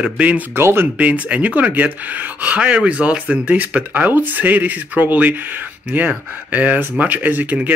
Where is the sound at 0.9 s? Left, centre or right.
Centre.